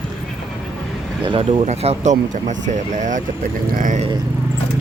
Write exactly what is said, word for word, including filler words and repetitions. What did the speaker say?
เดี๋ยวเราดูนะข้าวต้มจะมาเสิร์ฟแล้วจะเป็นยังไง